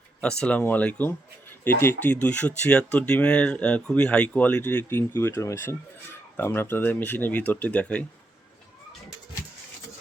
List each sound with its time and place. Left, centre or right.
0.2 s speech: centre
1.6 s speech: left
6.3 s speech: left